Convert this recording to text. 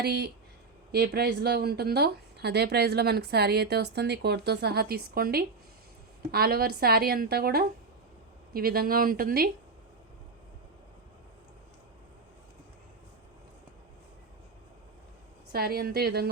శారీ ఏ ప్రైస్లో ఉంటుందో అదే ప్రైస్లో మనకు శారీ అయితే వస్తుంది. కోడ్తో సహా తీసుకోండి. ఆల్ ఓవర్ శారీ అంతా కూడా ఈ విధంగా ఉంటుంది. శారీ అంతా ఈ విధంగా.